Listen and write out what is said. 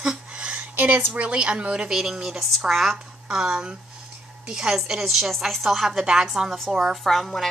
It is really unmotivating me to scrap, because it is just, I still have the bags on the floor from when I